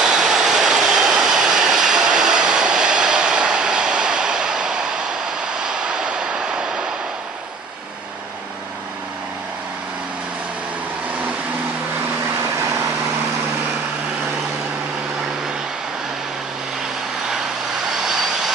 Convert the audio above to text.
(no speech)